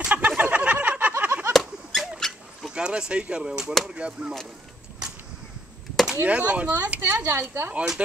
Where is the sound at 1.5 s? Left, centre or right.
Centre.